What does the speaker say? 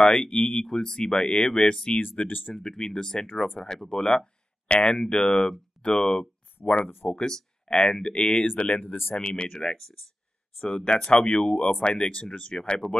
E equals C by A, where C is the distance between the center of a hyperbola and the one of the focus, and A is the length of the semi-major axis. So that's how you find the eccentricity of hyperbola.